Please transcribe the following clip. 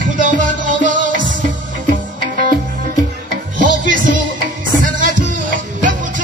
Худованд овоз ҳофизу санъату.